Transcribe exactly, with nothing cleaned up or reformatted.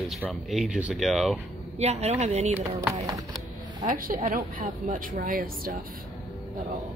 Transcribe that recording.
Is from ages ago. Yeah, I don't have any that are Raya. Actually, I don't have much Raya stuff at all.